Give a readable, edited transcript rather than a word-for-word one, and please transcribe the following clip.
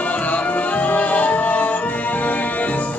Ora pro nobis.